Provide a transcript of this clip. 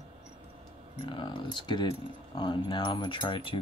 Let's get it on now. I'm gonna try to